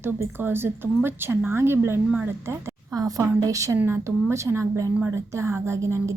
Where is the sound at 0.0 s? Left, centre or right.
Right.